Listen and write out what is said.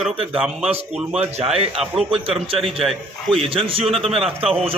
કરો કે ગામમાં સ્કૂલમાં જાય, આપણો કોઈ કર્મચારી જાય, કોઈ એજન્સીઓને તમે રાખતા હોવ છો.